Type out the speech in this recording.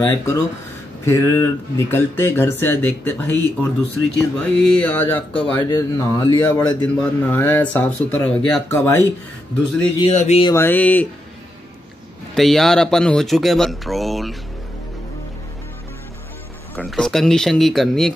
Subscribe करो, फिर निकलते घर से आज देखते भाई। और दूसरी चीज़ भाई, आज आपका भाई ने नहा लिया, बड़े दिन बाद नहाया है, साफ सुथरा हो गया आपका भाई। दूसरी चीज़ अभी भाई तैयार अपन हो चुके हैं, कंट्रोल कंगी शंगी करनी है।